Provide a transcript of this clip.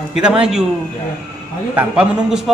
Kita maju tanpa menunggu.